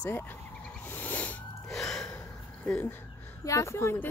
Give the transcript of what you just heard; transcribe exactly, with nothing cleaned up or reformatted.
It. And look upon Yeah, I feel like the